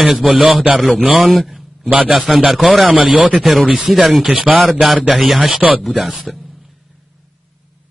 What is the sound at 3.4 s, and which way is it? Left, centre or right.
A man's voice, centre.